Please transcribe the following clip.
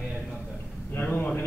Yarbo.